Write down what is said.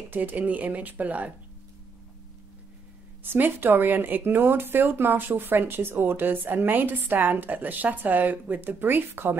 In the image below. Smith-Dorrien ignored Field Marshal French's orders and made a stand at Le Chateau with the brief comment.